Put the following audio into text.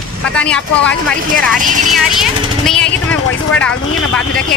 पता नहीं आपको आवाज़ हमारी क्लियर आ रही है कि नहीं आ रही है, नहीं आएगी तो मैं वॉइस ओवर डाल दूंगी, मैं बाद में जाके।